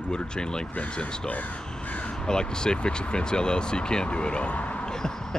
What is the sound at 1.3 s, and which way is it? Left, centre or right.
Crow, left.